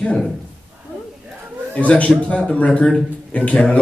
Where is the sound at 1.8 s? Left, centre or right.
Left.